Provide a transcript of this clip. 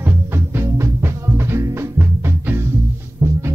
(no speech)